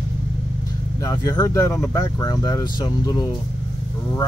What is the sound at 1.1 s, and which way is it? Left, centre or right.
Speech, centre.